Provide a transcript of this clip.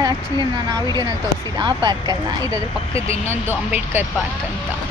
Actually ನಾನು ಆ ವಿಡಿಯೋನಲ್ಲಿ ತೋರಿಸಿದ್ದು ಆ ಪಾರ್ಕಲ್ಲ, ಇದು ಅದ್ರ ಪಕ್ಕದ ಇನ್ನೊಂದು ಅಂಬೇಡ್ಕರ್ ಪಾರ್ಕ್ ಅಂತ.